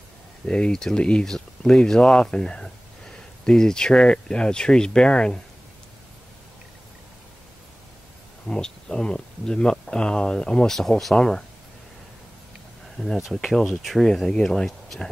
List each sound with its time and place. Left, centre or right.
0.5 s speech: centre
8.5 s speech: centre
10.8 s speech: centre
12.9 s speech: centre